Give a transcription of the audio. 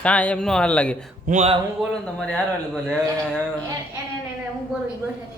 કાંઈ એમ ન હાલ લાગે. હું બોલું ને તમારી હાર બોલે. એને હું બોલું ઈ બોલે.